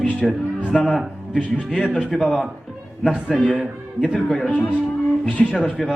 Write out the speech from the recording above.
Oczywiście znana, gdyż już niejedno śpiewała na scenie, nie tylko jarocińskiej. Zdzisia zaśpiewa.